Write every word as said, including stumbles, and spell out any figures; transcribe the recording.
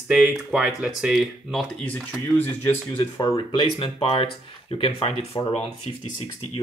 State, quite, let's say, not easy to use. It's just use it for replacement parts. You can find it for around fifty, sixty.